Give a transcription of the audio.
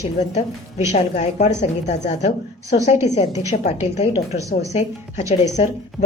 शिलवंत, विशाल गायकवाड, संगीता जाधव, सोसायटीचे अध्यक्ष पाटीलताई, डॉक्टर सोळसे, हचडे सर.